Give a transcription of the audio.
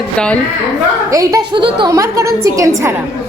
দল, এইটা শুধু তোমার, কারণ চিকেন ছাড়া।